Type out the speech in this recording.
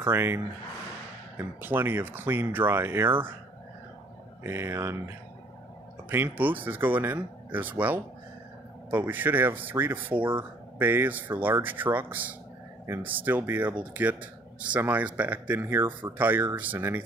Crane and plenty of clean, dry air. And a paint booth is going in as well. But we should have 3 to 4 bays for large trucks and still be able to get semis backed in here for tires and anything.